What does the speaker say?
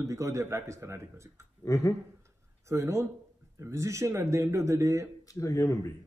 Because they practice Carnatic music. So, a musician at the end of the day is a human being.